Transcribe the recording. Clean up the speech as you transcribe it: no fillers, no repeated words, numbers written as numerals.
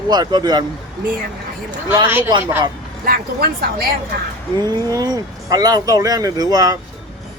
ว่าต่อเดือน เมียนค่ะเห็น ล้างทุกวันป่ะครับ ล้างทุกวันเสาร์แรกค่ะ อันล่างเต้าแรงเนี่ยถือว่า